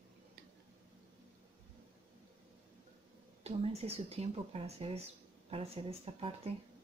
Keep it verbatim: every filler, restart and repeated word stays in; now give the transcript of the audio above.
Tómense su tiempo para hacer, para hacer esta parte.